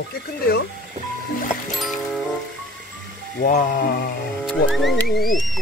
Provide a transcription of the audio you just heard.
꽤 큰데요? 와, 와, 오.